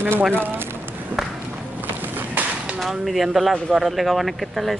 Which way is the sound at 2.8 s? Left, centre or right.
Centre.